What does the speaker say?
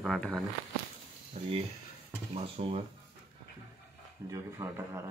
पराठा खाने। और ये मासूम है जो कि पराठा खा रहा है।